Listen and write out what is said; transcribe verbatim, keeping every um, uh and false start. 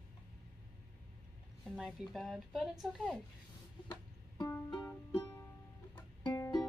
It might be bad, but it's okay.